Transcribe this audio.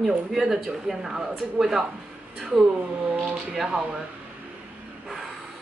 纽约的酒店拿了，这个味道特别好闻。